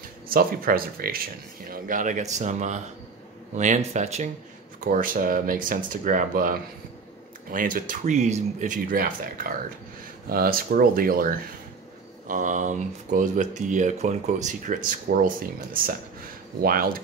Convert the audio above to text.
Selfie Preservation, you know, gotta get some land fetching. Of course, makes sense to grab lands with trees if you draft that card. Squirrel Dealer goes with the quote-unquote secret squirrel theme in the set. Wild.